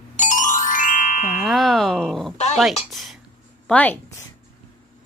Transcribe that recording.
Wow. Bite. Bite.